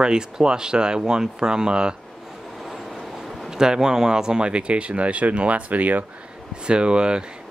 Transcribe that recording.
Freddy's plush that I won from, when I was on my vacation that I showed in the last video. So,